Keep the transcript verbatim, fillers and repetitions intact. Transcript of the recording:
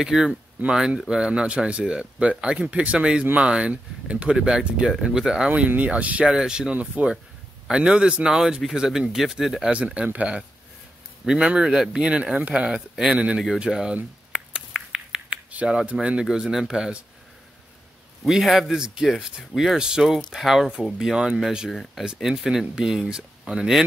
Your mind. Well, I'm not trying to say that, but I can pick somebody's mind and put it back together. And with it, I don't even need, I'll shatter that shit on the floor. I know this knowledge because I've been gifted as an empath. Remember that being an empath and an indigo child, shout out to my indigos and empaths, we have this gift. We are so powerful beyond measure as infinite beings on an